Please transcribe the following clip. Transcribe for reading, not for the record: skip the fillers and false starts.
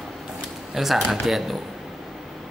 นักศึกษาสังเกตดู